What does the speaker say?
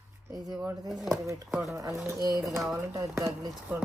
ఇది ఒకటి తీసి ఇది పెట్టుకోవడం, అన్ని ఏది కావాలంటే అది తగిలించుకోవడం.